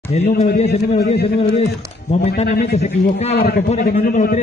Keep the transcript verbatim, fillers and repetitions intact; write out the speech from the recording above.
El número diez, el número diez, el número diez. Momentáneamente se equivocaba, recompone con el número tres.